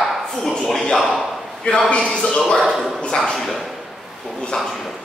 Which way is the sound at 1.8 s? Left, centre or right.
Left.